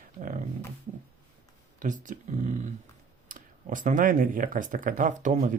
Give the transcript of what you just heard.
Тобто основна енергія якась така, да, втома.